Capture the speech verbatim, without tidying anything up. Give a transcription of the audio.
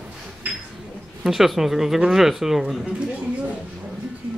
Ну, сейчас он загружается долго.